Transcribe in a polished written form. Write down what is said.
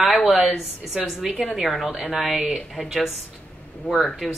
So it was the weekend of the Arnold, and I had just worked. It was